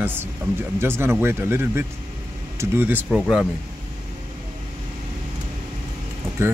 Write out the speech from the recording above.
I'm just gonna wait a little bit to do this programming. Okay.